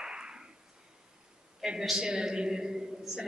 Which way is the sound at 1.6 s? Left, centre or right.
Centre.